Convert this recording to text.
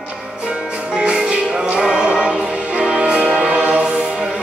Reach out for a friend.